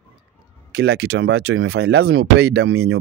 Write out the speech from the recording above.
Kila kitu ambacho imefanya lazima upei damu yenye.